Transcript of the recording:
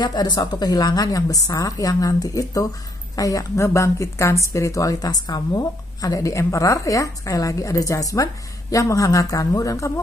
Ada suatu kehilangan yang besar yang nanti itu kayak ngebangkitkan spiritualitas kamu. Ada di Emperor ya, sekali lagi ada Judgment yang menghangatkanmu dan kamu.